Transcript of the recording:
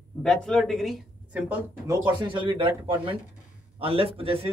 Bachelor degree, simple, no person shall be direct appointment unless possesses.